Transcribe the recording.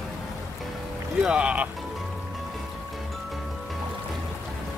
이야.